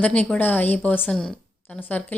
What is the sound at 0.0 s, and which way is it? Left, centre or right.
A woman's voice, left.